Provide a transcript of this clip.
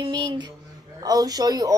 Gaming. I'll show you.